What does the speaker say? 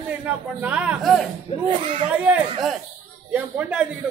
என்ன பண்ணா 100 ரூபாயே என் பொண்டாட்டி கிட்ட.